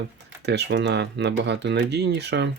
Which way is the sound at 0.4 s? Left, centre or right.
Right.